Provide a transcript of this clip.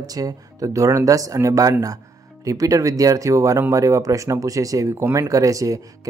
છે. તો ધોરણ 10 અને 12ના રિપીટર વિદ્યાર્થીઓ વારંવાર એવા પ્રશ્ન પૂછે છે, એવી કોમેન્ટ કરે છે કે